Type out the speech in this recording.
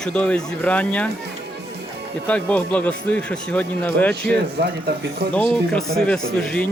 Чудове зібрання. І так Бог благословив, що сьогодні на вечір знову красиве служіння.